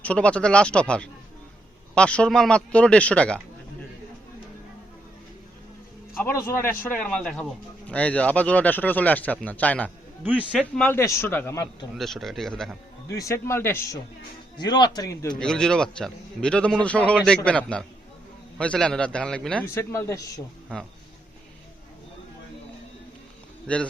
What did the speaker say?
ছোট বাচ্চাদের last offer, 500-র মাল মাত্র 150 টাকা। আবারও জোড়া 150 টাকার মাল দেখাবো। এই যে আবার জোড়া 150 টাকা চলে আসছে আপনার চায়না। দুই সেট মাল 150 টাকা মাত্র। 150 টাকা, ঠিক আছে, দেখান। দুই সেট মাল 150, জিরো বাচ্চার কিন্তু এগুলো। এগুলো জিরো বাচ্চার। ভিডিও তো মূলত সবাই দেখবেন আপনার। হয়েছে রাত দেখান লাগবে না। দুই সেট মাল 150। হ্যাঁ, যেটা।